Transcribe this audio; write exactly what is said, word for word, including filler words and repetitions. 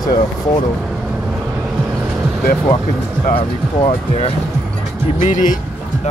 To photo. Therefore, I couldn't uh, record their immediate.